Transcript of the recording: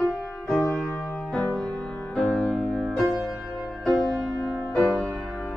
(no speech)